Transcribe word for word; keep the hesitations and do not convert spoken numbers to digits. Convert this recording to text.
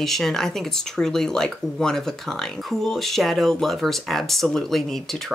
I think it's truly like one of a kind. Cool shadow lovers absolutely need to try.